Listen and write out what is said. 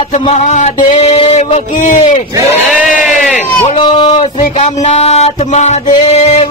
મહાદેવ કી જય. બોલો શ્રી કામનાથ મહાદેવ.